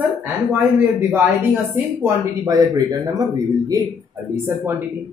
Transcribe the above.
And while we are dividing a same quantity by a greater number, we will get a lesser quantity.